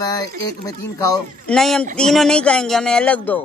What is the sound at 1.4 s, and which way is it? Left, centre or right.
Speech, centre.